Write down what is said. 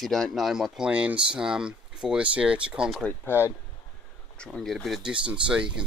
If you don't know my plans for this area, it's a concrete pad. Try and get a bit of distance so you can